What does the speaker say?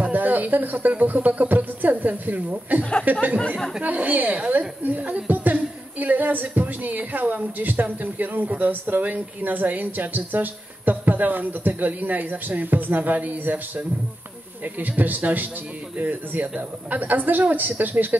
Wpadali. No, ten hotel był chyba koproducentem filmu. Nie, ale potem ile razy później jechałam gdzieś w tamtym kierunku do Ostrołęki na zajęcia czy coś, to wpadałam do tego Lina i zawsze mnie poznawali i zawsze jakieś pyszności zjadałam. A zdarzało ci się też mieszkać